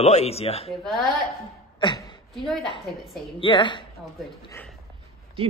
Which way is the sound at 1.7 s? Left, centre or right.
Centre.